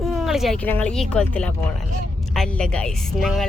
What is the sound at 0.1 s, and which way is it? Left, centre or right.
A woman's voice, centre.